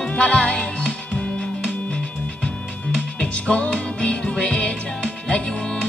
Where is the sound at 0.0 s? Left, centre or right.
Left.